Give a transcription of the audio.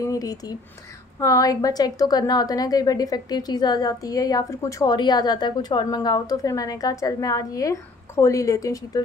ही नहीं रही थी। हाँ, एक बार चेक तो करना होता है ना, कई बार डिफेक्टिव चीज़ आ जाती है या फिर कुछ और ही आ जाता है, कुछ और मंगाओ। तो फिर मैंने कहा चल मैं आज ये खोल ही लेती हूँ शीतल।